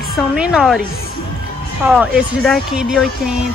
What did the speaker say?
São menores. Ó, esses daqui de 80.